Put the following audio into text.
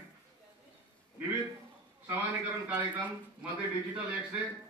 विविध सामान्यकरण कार्यक्रम मध्ये डिजिटल एक्सरे।